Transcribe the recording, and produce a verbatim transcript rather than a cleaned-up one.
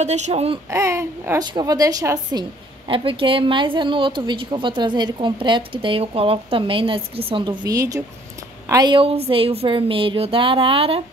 Vou deixar um... É, eu acho que eu vou deixar assim. É porque mais é no outro vídeo que eu vou trazer ele completo, que daí eu coloco também na descrição do vídeo. Aí eu usei o vermelho da arara.